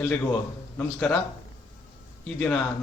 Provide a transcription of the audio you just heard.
ಎಲ್ರಿಗೂ ನಮಸ್ಕಾರ. ಈ ದಿನ.